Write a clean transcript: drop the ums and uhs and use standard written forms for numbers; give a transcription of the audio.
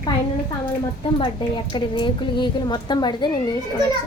పైన ఉన్న సామాన్లు మొత్తం పడ్డాయి. అక్కడి రేకులు గీకులు మొత్తం పడితే నేను తీసుకొని వచ్చాను.